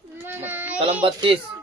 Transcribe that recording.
कलम 32।